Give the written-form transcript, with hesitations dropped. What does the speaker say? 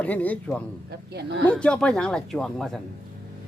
ที่นี่จวง กับเกียร์น้อย มึงจะเอาไปหยังล่ะจวงว่าซั่น